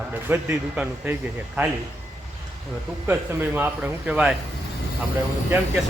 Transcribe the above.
આપણે બધી દુકાનો થઈ ગઈ છે ખાલી. હવે ટૂંક જ સમયમાં આપણે શું કહેવાય, આપણે ઓલું કેમ કે.